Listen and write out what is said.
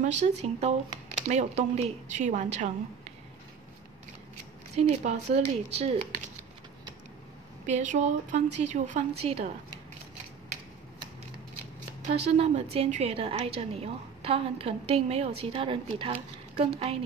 么事情都没有动力去完成。请你保持理智，别说放弃就放弃的。他是那么坚决的爱着你哦，他很肯定没有其他人比他更爱你。